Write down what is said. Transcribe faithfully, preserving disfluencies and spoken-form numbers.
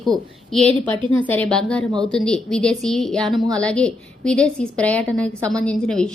ఏది పట్టినా సరే బంగారం అవుతుంది. విదేశీ యానము అలాగే విదేశీ పర్యటనకి సంబంధించిన విషయం.